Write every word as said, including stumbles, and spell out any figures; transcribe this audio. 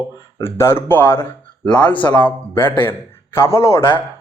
Darbar, Lal Salaam, Vettaiyan. கமலோட.